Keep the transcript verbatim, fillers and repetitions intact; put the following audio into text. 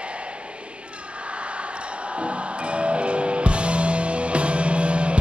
(no speech)